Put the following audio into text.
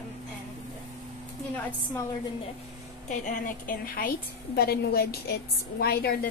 And, you know, it's smaller than the Titanic in height, but in width it's wider than